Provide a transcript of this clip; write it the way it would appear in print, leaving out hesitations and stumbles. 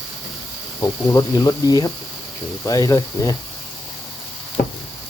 ผงปรุงรสหรือรสดีครับใส่ไปเลยเนี่ย